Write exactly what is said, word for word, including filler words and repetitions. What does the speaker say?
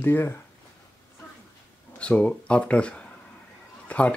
There. So after thirty.